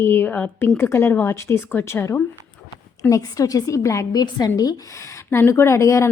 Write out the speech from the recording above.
Pink colour watch తీసుకొచ్చారు. Next వచ్చేసి black beads అండి. నన్ను కూడా అడిగారు.